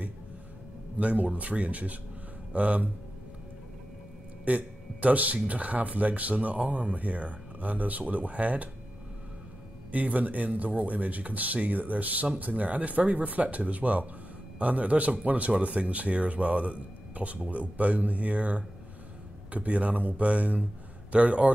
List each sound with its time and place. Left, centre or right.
0.9 s speech: right
4.5 s speech: right
9.8 s speech: right